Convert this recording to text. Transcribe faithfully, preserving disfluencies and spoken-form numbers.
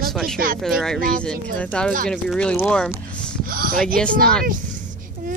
Sweatshirt for the right reason, because I thought it was gonna be really warm, but I guess not.